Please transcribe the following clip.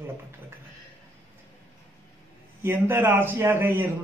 சொல்லப்பட்டிருக்கிறது. எந்த ராசியாக